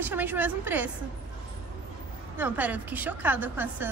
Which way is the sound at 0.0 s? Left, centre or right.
Centre.